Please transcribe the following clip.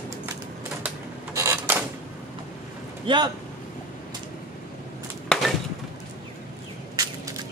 Yap.